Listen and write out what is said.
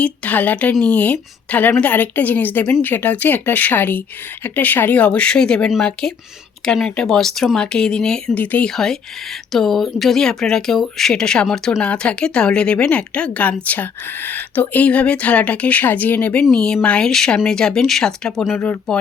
থালাটা নিয়ে থালার মধ্যে আরেকটা জিনিস দেবেন, সেটা হচ্ছে একটা শাড়ি। একটা শাড়ি অবশ্যই দেবেন মাকে, কেন একটা বস্ত্র মাকে এই দিনে দিতেই হয়। তো যদি আপনারা কেউ সেটা সামর্থ্য না থাকে তাহলে দেবেন একটা গামছা। তো এইভাবে থালাটাকে সাজিয়ে নেবেন, নিয়ে মায়ের সামনে যাবেন 7:15-র পর।